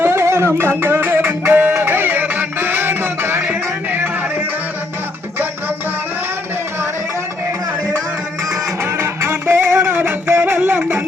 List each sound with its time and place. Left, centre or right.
0.0 s music: right
3.4 s music: right
8.8 s music: right
9.8 s music: right